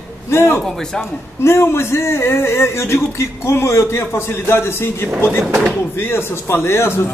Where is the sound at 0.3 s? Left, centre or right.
Left.